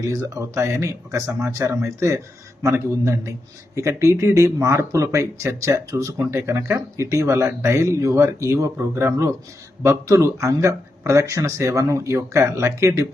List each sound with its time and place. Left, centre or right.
0.0 s speech: right